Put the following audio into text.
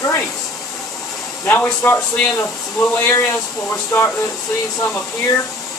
Grease. Now we start seeing some little areas where we start seeing some appear.